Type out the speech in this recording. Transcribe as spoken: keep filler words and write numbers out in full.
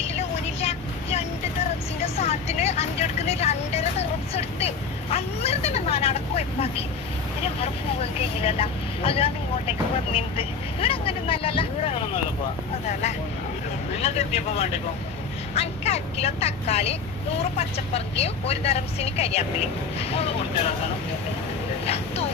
ഓനില്ല രണ്ട് തെറംസിന്റെ സാധനത്തിന് അന്റെ അടുക്കുന്ന രണ്ടര തെറംസ് എടുത്ത് അന്നേരം തന്നെ ഞാൻ അവിടെ കൊയപ്പാക്കി. ഇനി അവിടെ പോകാൻ കഴിയില്ലല്ല. അതാണ് ഇങ്ങോട്ടേക്ക് വന്നിട്ട്. ഇവിടെ അങ്ങനെ നല്ലല്ല. ഇവിടെ അങ്ങനൊന്നുമല്ലപ്പാ. അതല്ലേ. നിങ്ങൾക്ക് എത്തിയപ്പോ വേണ്ടിപ്പോ? അനക്ക് അര കിലോ തക്കാളി, നൂറ് പച്ചപ്പറങ്കിയും ഒരു ദറംസിന് കരിയാപ്പിലയും. ഒന്ന് കൊടുത്തരാ സാധനം.